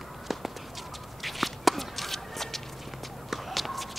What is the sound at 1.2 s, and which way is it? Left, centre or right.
Walk, centre.